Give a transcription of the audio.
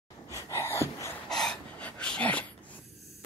Shit.